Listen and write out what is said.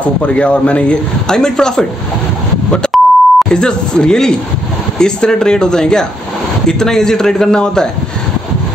ऊपर गया और मैंने ये I made profit. But is this really, इस तरह ट्रेड होता है क्या? इतना इजी ट्रेड करना होता है?